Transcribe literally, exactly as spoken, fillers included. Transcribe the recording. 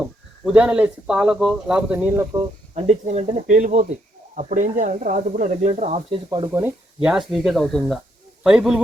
ఉదయాన్నే లేచి పాలకో లేకపోతే నీళ్ళకో అంటించిన వెంటనే పేలిపోతాయి. అప్పుడు ఏం చేయాలంటే రాత్రిపూట రెగ్యులేటర్ ఆఫ్ చేసి పడుకొని గ్యాస్ లీకేజ్ అవుతుందా, పైపులు.